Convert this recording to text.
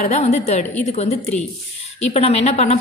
தான் வந்து தேர்ட், இதுக்கு வந்து 3. இப்போ நம்ம என்ன பண்ண